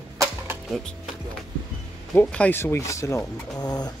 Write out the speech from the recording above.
Oops. What case are we still on?